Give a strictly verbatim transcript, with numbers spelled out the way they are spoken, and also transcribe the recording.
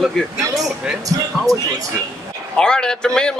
Look good. I know it, man. I always look good. All right, after me and